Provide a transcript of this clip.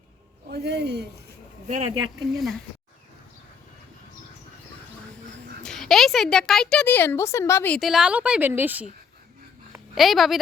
ওই যে বেড়া দিয়ে আটকান না। এই সাইড দিয়ে কাইটা দিয়েন, বুঝছেন ভাবি, তাহলে আলো পাইবেন বেশি। এই ভাবি।